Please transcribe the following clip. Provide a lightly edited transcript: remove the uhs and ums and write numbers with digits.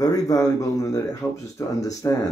Very valuable in that it helps us to understand.